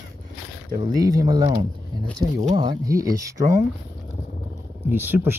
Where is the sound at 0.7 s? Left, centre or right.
Centre.